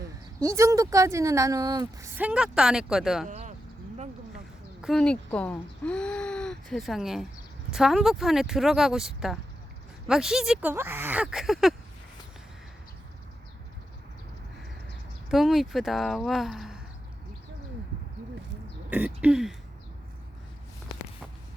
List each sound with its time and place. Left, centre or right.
0.3 s speech: centre
3.2 s a sound: right
4.8 s speech: centre
15.3 s speech: centre
18.9 s speech: centre